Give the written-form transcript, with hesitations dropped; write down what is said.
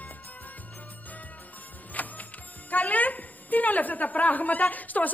Καλέ, τι είναι όλα αυτά τα πράγματα στο